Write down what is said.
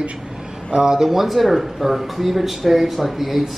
The ones that are cleavage stage, like the